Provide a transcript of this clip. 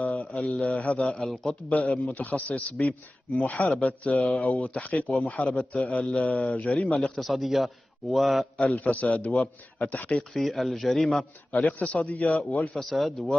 هذا القطب متخصص بمحاربة أو تحقيق ومحاربة الجريمة الاقتصادية والفساد، والتحقيق في الجريمة الاقتصادية والفساد.